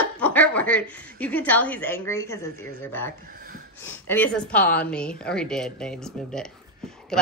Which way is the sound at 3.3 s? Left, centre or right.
Right.